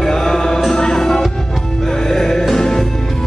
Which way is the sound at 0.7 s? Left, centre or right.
Centre.